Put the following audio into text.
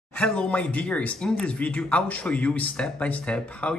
Hello my dears, in this video I'll show you step by step how